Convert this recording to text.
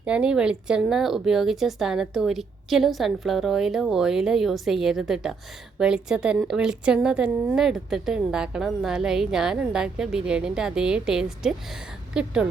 ഞാൻ ഈ വെളിച്ചെണ്ണ ഉപയോഗിച്ച സ്ഥാനത്ത് ഒരിക്കലും സൺഫ്ലവർ ഓയിലോ യൂസ് ചെയ്യരുത് കേട്ടോ. വെളിച്ചെണ്ണ തന്നെ എടുത്തിട്ട് ഉണ്ടാക്കണം. എന്നാലേ ഞാൻ ഉണ്ടാക്കിയ ബിരിയാണീന്റെ അതേ ടേസ്റ്റ് കിട്ടുള്ളൂ.